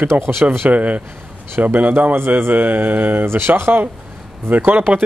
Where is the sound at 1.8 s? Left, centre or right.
Right.